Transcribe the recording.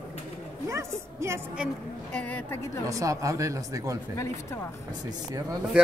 Yes, and תגיד לו Los ábrelos de golpe. ולפתוח. Así, ciérralos.